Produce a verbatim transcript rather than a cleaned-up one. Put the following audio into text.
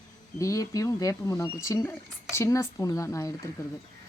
டிஏபியும் வேப்ப புண்ணாக்கும் சின்ன சின்ன ஸ்பூனு தான் நான் எடுத்துருக்கிறது.